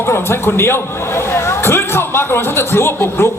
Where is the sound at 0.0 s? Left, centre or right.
Left.